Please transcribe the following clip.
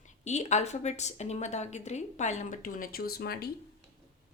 ಈ alphabets ನಿಮ್ಮದಾಗಿದ್ದರೆ ಪೈಲ್ number 2ನ choose ಮಾಡಿ.